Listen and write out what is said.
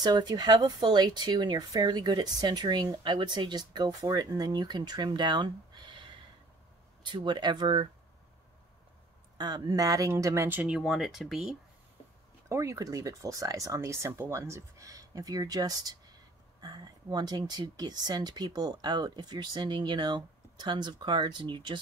So if you have a full A2 and you're fairly good at centering, I would say just go for it, and then you can trim down to whatever matting dimension you want it to be. Or you could leave it full size on these simple ones if you're just wanting to send people out, if you're sending, you know, tons of cards and you just